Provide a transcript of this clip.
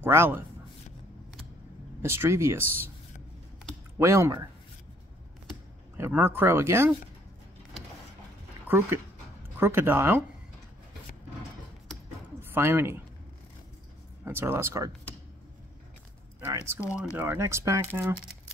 Growlithe, Misdreavus, Wailmer. We have Murkrow again, Crocodile, Phione. That's our last card. Alright, let's go on to our next pack now.